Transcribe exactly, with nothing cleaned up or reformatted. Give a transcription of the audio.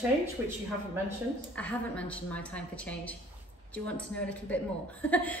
Change, which you haven't mentioned. I haven't mentioned My Time for Change. Do you want to know a little bit more?